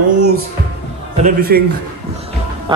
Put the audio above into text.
Walls and everything.